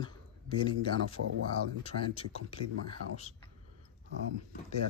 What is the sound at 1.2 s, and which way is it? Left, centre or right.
Speech, right.